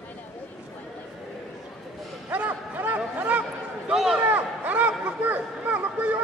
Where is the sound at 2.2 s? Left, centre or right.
Right.